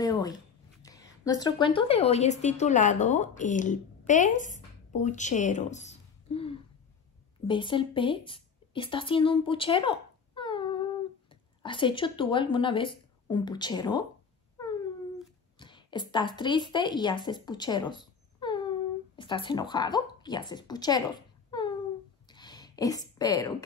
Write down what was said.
De hoy. Nuestro cuento de hoy es titulado El pez pucheros. ¿Ves el pez? Está haciendo un puchero. ¿Has hecho tú alguna vez un puchero? Estás triste y haces pucheros. Estás enojado y haces pucheros. Espero que